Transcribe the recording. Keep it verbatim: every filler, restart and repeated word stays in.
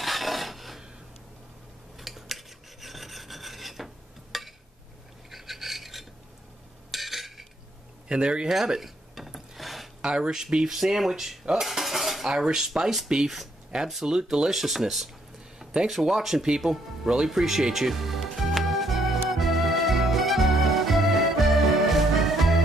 And there you have it. Irish beef sandwich. Oh, Irish spiced beef. Absolute deliciousness. Thanks for watching, people. Really appreciate you.